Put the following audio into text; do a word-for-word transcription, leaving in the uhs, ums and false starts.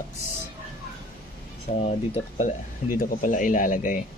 So, dito ko pala, dito ko pala ilalagay.